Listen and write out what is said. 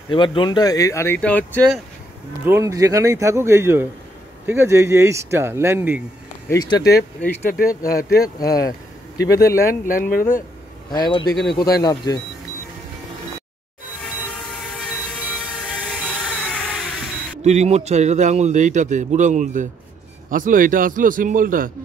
এবার ড্রোনটা, আর এইটা হচ্ছে ড্রোন যেখানেই থাকুক, এই যে ঠিক আছে, এই যে এইচটা ল্যান্ডিং, এইচটা টেপ, এইচটা টেপ, হ্যাঁ টেপ, হ্যাঁ টিপে দে, ল্যান্ড, ল্যান্ড মেরে দে। হ্যাঁ এবার দেখে নে কোথায় নামছে। তুই রিমোট ছাড়, এটাতে আঙুল দে, এইটাতে বুড়ো আঙুল দে। আসলো, এটা আসলো সিম্বলটা।